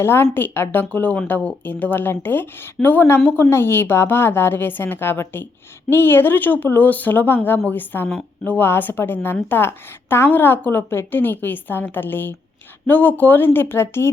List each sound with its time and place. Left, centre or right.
0.0 s a woman's voice: left